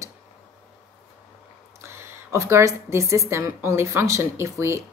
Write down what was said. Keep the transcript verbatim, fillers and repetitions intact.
Of course, this system only functions if we